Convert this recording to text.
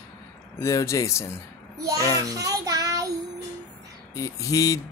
Little Jason. Yeah, and hey guys. He